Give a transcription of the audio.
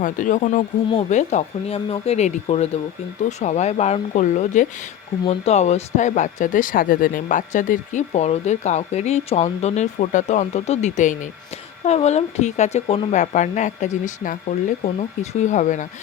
হয়তো যখন ও ঘুমোবে তখনই আমি ওকে রেডি করে দেবো। কিন্তু সবাই বারণ করলো যে ঘুমন্ত অবস্থায় বাচ্চাদের সাজাতে নেই, বাচ্চাদের কি বড়দের কাউকেরই চন্দনের ফোঁটা তো অন্তত দিতেই নেই। তো আমি বললাম ঠিক আছে, কোনো ব্যাপার না, একটা জিনিস না করলে কোনো কিছুই হবে না।